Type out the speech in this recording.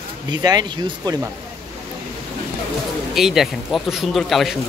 Design huge পরিমাণ। এই দেখেন কত সুন্দর কালেকশন।